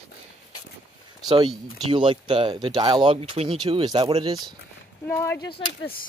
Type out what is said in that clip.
So, do you like the dialogue between you two? Is that what it is? No, I just like the